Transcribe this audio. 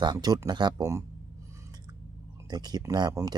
3 ชุดนะครับผม เดี๋ยวคลิปหน้าผมจะ